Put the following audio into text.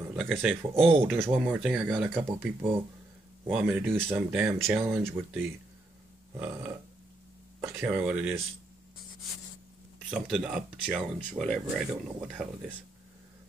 Like I say, there's one more thing. I got a couple of people want me to do some damn challenge with the, I can't remember what it is. Something up challenge, whatever. I don't know what the hell it is.